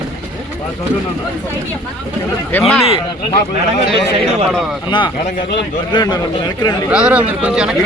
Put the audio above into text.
Brother, మీరు కొంచెం వెనక్కి.